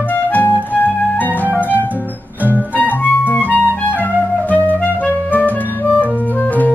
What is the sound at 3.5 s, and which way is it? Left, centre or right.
Clarinet, left.